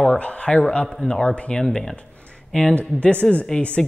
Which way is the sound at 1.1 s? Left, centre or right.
Centre.